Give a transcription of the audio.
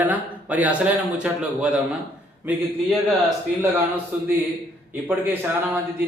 మరి అసలైన ముచ్చట్లోకి పోదామా? మీకు క్లియర్గా స్క్రీన్లో కానొస్తుంది. ఇప్పటికే చాలా మంది దీని